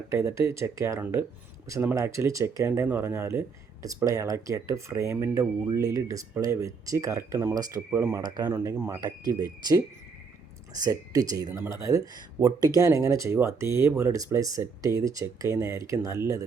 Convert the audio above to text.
ചെയ്തിട്ട് ചെക്ക് ചെയ്യാറുണ്ട്. പക്ഷെ നമ്മൾ ആക്ച്വലി ചെക്ക് ചെയ്യേണ്ടതെന്ന് പറഞ്ഞാൽ ഡിസ്പ്ലേ ഇളക്കിയിട്ട് ഫ്രെയിമിന്റെ ഉള്ളിൽ ഡിസ്പ്ലേ വെച്ച് കറക്റ്റ് നമ്മളെ സ്ട്രിപ്പുകൾ മടക്കാനുണ്ടെങ്കിൽ മടക്കി വെച്ച് സെറ്റ് ചെയ്ത് നമ്മളതായത് ഒട്ടിക്കാൻ എങ്ങനെ ചെയ്യുമോ അതേപോലെ ഡിസ്പ്ലേ സെറ്റ് ചെയ്ത് ചെക്ക് ചെയ്യുന്നതായിരിക്കും നല്ലത്.